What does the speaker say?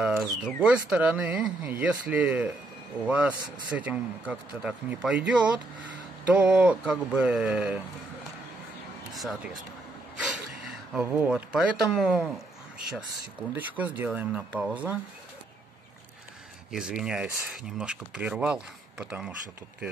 С другой стороны, если у вас с этим как-то так не пойдет, то как бы соответственно. Вот, поэтому сейчас, секундочку, сделаем на паузу. Извиняюсь, немножко прервал, потому что тут